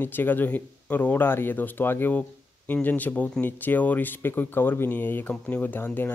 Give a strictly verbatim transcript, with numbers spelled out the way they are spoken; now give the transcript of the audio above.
नीचे का जो रोड आ रही है दोस्तों आगे, वो इंजन से बहुत नीचे है और इस पर कोई कवर भी नहीं है। ये कंपनी को ध्यान देना।